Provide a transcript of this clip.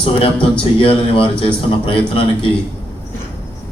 విశ్వవ్యాప్తం చెయ్యాలని వారు చేస్తున్న ప్రయత్నానికి.